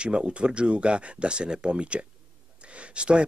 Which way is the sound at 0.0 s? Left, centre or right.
Right.